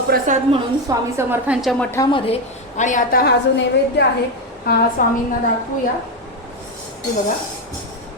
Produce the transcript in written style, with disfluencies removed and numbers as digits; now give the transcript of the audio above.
प्रसाद म्हणून स्वामी समर्थांच्या मठामध्ये. आणि आता हा जो नैवेद्य आहे हा स्वामींना दाखवूया. हे बघा.